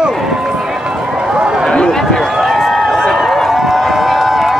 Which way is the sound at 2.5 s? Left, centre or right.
Centre.